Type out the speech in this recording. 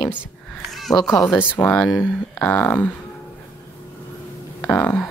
We'll call this one, oh.